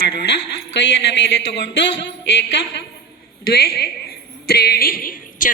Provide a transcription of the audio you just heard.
ಮಾಡೋಣ. ಕೈಯನ್ನ ಮೇಲೆ ತಗೊಂಡು ಏಕಂ, ದ್ವೇ, ತ್ರೇಣಿ.